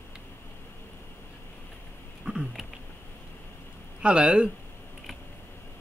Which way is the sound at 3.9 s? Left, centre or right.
Centre.